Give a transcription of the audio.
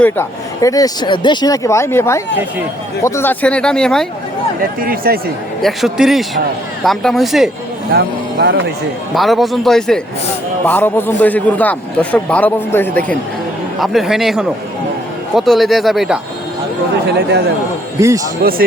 এটা এটা দেশি নাকি ভাই, মেয়ে ভাই? দেশি। কত যাচ্ছেন এটা মেয়ে ভাই? এটা 30 চাইছি। 130। দাম টাম হয়েছে? দাম 12 হয়েছে। 12 পর্যন্ত হয়েছে। 12 পর্যন্ত হয়েছে গরুর দাম। দর্শক, 12 পর্যন্ত হয়েছে। দেখেন, আপনার হয়নি এখনো। কত হলে দেওয়া যাবে এটা? 25 হলে দেওয়া যাবে। 20। 25।